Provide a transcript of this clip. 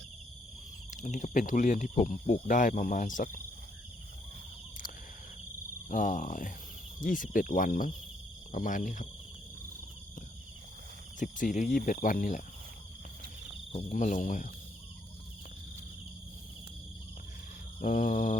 อันนี้ก็เป็นทุเรียนที่ผมปลูกได้ประมาณสัก21 วันมั้ง ประมาณนี้ครับ 14 หรือ 21 วันนี่แหละ ผมก็มาลงไว้